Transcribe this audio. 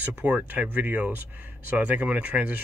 Support type videos. So I think I'm going to transition.